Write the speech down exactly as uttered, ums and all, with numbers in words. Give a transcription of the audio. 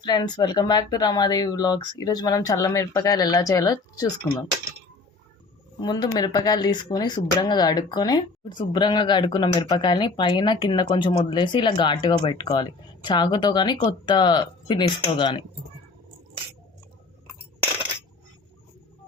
Friends, welcome back to Ramadevi vlogs. ఈరోజు మనం చల్ల మిరపకాయలు ఎలా చేయాలో చూసుకుందాం. ముందు మిరపకాయలు తీసుకొని శుభ్రంగా కడుక్కొని, శుభ్రంగా కడుక్కున్న మిరపకాయలని పైన కింద కొంచెం వదిలేసి ఇలా ఘాటుగా పెట్టుకోవాలి, చాకుతో కానీ కొత్త ఫినిష్తో కానీ.